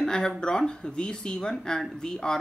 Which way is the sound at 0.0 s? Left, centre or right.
Centre.